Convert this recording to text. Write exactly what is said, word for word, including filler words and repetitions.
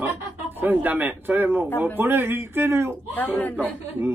それダメ。それもう、これいけるよ。ダメね。うん。